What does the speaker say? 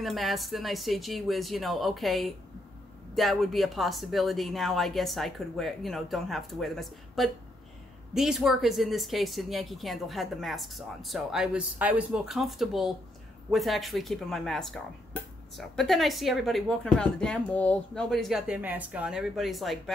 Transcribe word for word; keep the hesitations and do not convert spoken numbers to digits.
The mask, then I say, gee whiz, you know, okay, that would be a possibility. Now I guess I could wear, you know, don't have to wear the mask. But these workers in this case in Yankee Candle had the masks on. So I was, I was more comfortable with actually keeping my mask on. So, but then I see everybody walking around the damn mall. Nobody's got their mask on. Everybody's like